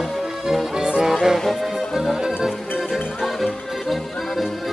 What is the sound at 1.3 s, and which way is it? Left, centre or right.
Music, centre.